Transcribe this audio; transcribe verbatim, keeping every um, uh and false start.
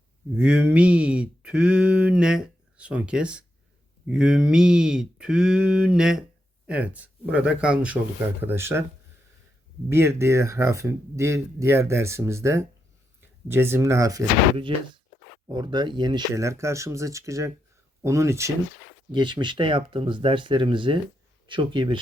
Yumitüne. Son kez. Yumitüne. Evet. Burada kalmış olduk arkadaşlar. Bir diğer harfin, diğer dersimizde cezimli harfleri göreceğiz. Orada yeni şeyler karşımıza çıkacak. Onun için geçmişte yaptığımız derslerimizi çok iyi bir